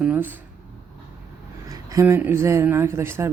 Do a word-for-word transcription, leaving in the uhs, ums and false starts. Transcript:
Hemen üzerine arkadaşlar.